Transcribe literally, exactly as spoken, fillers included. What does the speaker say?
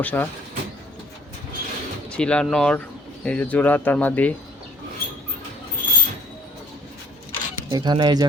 বসা চিলা নর, এই যে জোড়া তার মাদি। এখানে এই যে।